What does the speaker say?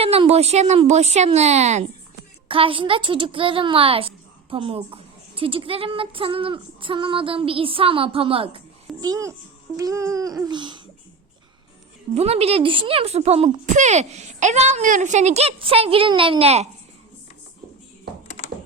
Boşanın, boşanın, boşanın. Karşında çocuklarım var Pamuk. Çocuklarımı tanımadığım bir insan mı Pamuk? Bin. Bunu bile düşünüyor musun Pamuk? Püh! Eve almıyorum seni. Git sevgilinin evine.